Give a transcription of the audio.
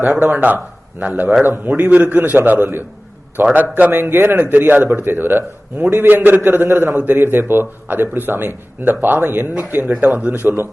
பயப்பட வேண்டாம், நல்ல வேளை முடிவு இருக்குன்னு சொல்றாரோ இல்லையோ. தொடக்கம் எங்கேன்னு எனக்கு தெரியாத படுத்தே தவிர முடிவு எங்க இருக்கிறதுங்கிறது நமக்கு தெரியறதே. இப்போ அது எப்படி சுவாமி இந்த பாவம் என்னைக்கு எங்கிட்ட வந்ததுன்னு சொல்லும்.